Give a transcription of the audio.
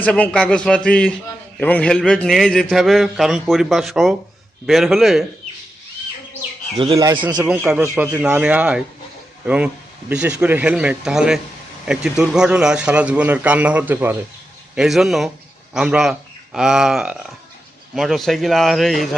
এবং কাগজপাতি এবং হেলমেট নিয়েই যেতে হবে, কারণ পরিবার সহ বের হলে যদি লাইসেন্স এবং কাগজপাতি না নেওয়া হয় এবং বিশেষ করে হেলমেট, তাহলে একটি দুর্ঘটনা সারা জীবনের কান্না হতে পারে। এই জন্য আমরা মোটরসাইকেল আরোহী।